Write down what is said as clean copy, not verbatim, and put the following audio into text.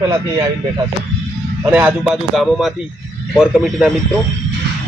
પહેલાંથી અહીં આવીને બેઠા છે અને આજુબાજુ ગામોમાંથી કોર કમિટીના મિત્રો.